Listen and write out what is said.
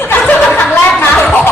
ครั้งแรกนะ